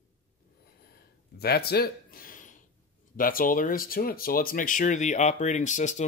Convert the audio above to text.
That's it. That's all there is to it. So let's make sure the operating system